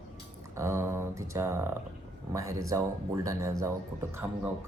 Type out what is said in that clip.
तिच्या माहेरी जावं, बुलढाण्याला जावं, कुठं खामगाव.